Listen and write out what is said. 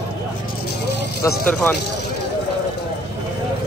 दस्तरखान।